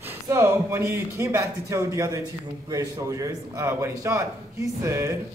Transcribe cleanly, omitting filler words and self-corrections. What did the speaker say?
So when he came back to tell the other two British soldiers what he shot, he said,